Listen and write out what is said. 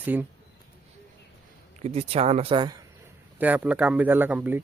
Scene किती छान असा आहे. ते आपलं काम बी झालं कंप्लीट.